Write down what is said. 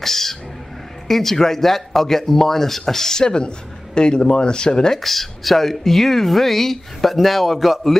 Integrate that, I'll get minus a seventh e to the minus 7x. So uv, but now I've got